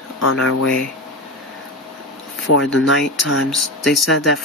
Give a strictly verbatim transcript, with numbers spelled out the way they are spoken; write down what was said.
on our way for the night times. They said that.